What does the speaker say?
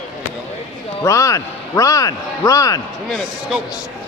Ron, Ron, Ron. 2 minutes, go.